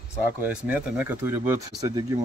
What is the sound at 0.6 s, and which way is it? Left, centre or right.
Speech, centre.